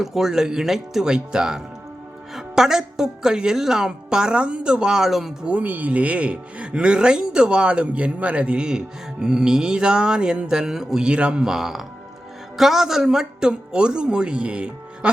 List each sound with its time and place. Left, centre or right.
0.0 s a woman's voice: centre
5.5 s a woman's voice: right
11.5 s a woman's voice: centre